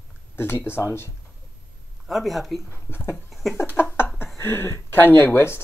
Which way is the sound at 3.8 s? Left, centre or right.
Left.